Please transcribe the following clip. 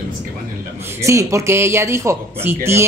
Los que van en la manguera. Sí, porque ella dijo, si